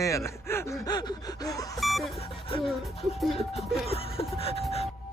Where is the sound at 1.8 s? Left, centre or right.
Centre.